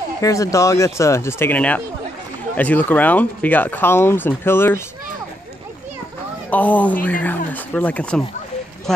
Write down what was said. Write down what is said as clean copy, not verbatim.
Here's a dog that's just taking a nap. As you look around, we got columns and pillars all the way around us. We're like in some